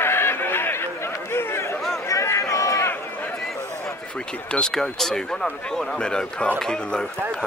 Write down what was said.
The free kick does go to Meadowpark, even though